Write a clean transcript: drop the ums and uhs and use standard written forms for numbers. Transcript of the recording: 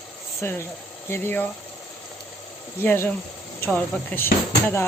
Sır geliyor. Yarım çorba kaşığı kadar.